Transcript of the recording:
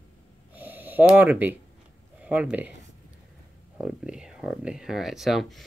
Horribly. Horribly. Horribly. Horribly. Alright, so.